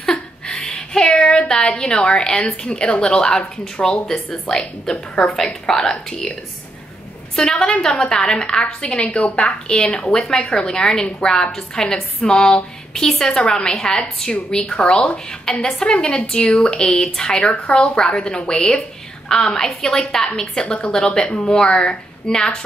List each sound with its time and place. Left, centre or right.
0.0 s a sound: centre
1.1 s child singing: centre
1.5 s a woman's voice: centre
7.3 s a woman's voice: centre